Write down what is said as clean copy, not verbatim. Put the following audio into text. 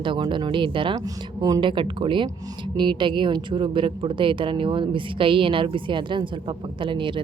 ತೊಗೊಂಡು ನೋಡಿ ಈ ಥರ ಉಂಡೆ ಕಟ್ಕೊಳ್ಳಿ. ನೀಟಾಗಿ ಒಂಚೂರು ಬಿರುಕು ಬಿಡುತ್ತೆ ಈ ಥರ. ನೀವು ಬಿಸಿ ಕೈ ಏನಾದ್ರು ಬಿಸಿ ಆದರೆ ಒಂದು ಸ್ವಲ್ಪ ಪಕ್ಕದಲ್ಲೇ ನೀರು.